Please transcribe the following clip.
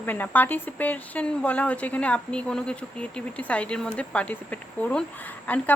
না। পার্টিসিপেশন বলা হয়েছে এখানে, আপনি কোনো কিছু ক্রিয়েটিভিটি সাইডের মধ্যে পার্টিসিপেট করুন। অ্যান্ড।